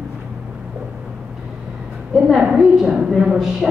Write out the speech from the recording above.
In that region, there were